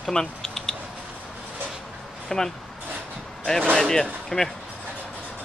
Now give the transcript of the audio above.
Come on. Come on. I have an idea. Come here.